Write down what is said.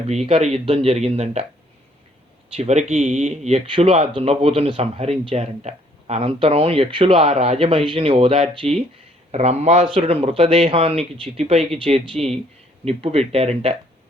భీకర యుద్ధం జరిగిందంట. చివరికి యక్షులు ఆ దున్నపోతుని సంహరించారంట. అనంతరం యక్షులు ఆ రాజమహిషిని ఓదార్చి రంభాసురుడి మృతదేహానికి చితిపైకి చేర్చి నిప్పు పెట్టారంట.